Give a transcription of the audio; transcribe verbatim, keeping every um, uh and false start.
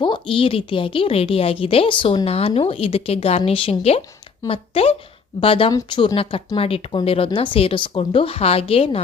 ಈ ರೀತಿಯಾಗಿ ರೆಡಿಯಾಗಿದೆ. ಸೊ ನಾನು ಇದಕ್ಕೆ ಗಾರ್ನಿಷಿಂಗ್ಗೆ ಮತ್ತು ಬಾದಾಮ್ ಚೂರನ್ನ ಕಟ್ ಮಾಡಿ ಇಟ್ಕೊಂಡಿರೋದನ್ನ ಸೇರಿಸ್ಕೊಂಡು ಹಾಗೆ.